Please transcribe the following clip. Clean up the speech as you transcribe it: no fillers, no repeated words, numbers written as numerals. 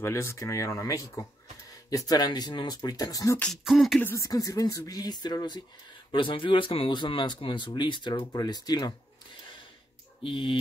Valiosas que no llegaron a México. Ya estarán diciendo unos puritanos, no, ¿cómo que las vas a conservar en su blister o algo así? Pero son figuras que me gustan más como en su blister o algo por el estilo. Y